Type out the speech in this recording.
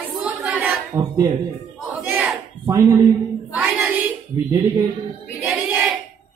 Smooth conduct of their. Finally, we dedicate.